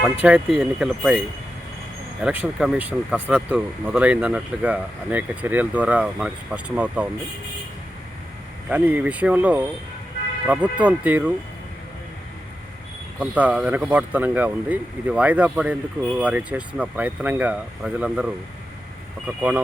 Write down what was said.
పంచాయతీ ఎన్నికలపై election commission కసరత్తు మొదలైందన్నట్లుగా అనేక చర్యల ద్వారా మనకు స్పష్టమవుతూ ఉంది. కానీ ఈ విషయంలో ప్రభుత్వం తీరు కొంత వెనుకబాటుతనంగా ఉంది. ఇది వాయిదా పడేందుకు వారు చేస్తున్న ప్రయత్నంగా ప్రజలందరూ ఒక కోణం.